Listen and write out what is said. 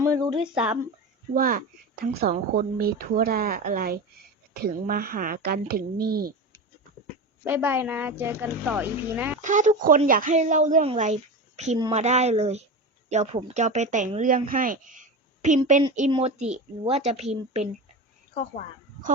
ไม่รู้ด้วยซ้ำว่าทั้งสองคนมีธุระอะไร ถึงมาหากันถึงนี่ บ๊ายบายนะ เจอกันต่อ EP หน้า ถ้าทุกคนอยากให้เล่าเรื่องอะไรพิมพ์มาได้เลย เดี๋ยวผมจะไปแต่งเรื่องให้ พิมพ์เป็นอีโมจิหรือว่าจะพิมพ์เป็น ข้อความ